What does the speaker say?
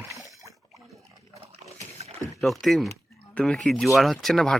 রক্তিম, তুমি কি জোয়ার হচ্ছে না?